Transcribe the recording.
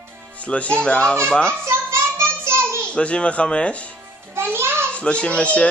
34, השופטת שלי! 35, דניאל, 36.